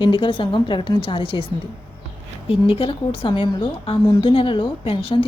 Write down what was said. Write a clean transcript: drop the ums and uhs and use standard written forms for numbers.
ఎన్నికల సంఘం ప్రకటన జారీ చేసింది. ఎన్నికల కోడ్ సమయంలో ఆ ముందు నెలలో పెన్షన్.